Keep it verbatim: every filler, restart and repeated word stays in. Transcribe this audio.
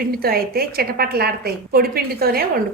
పిండితో అయితే చిటపటలాడతాయి. పొడి పిండితోనే వండు.